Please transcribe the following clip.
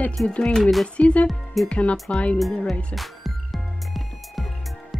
That you're doing with a scissor, you can apply with the razor.